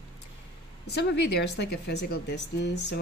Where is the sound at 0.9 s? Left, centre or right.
Left.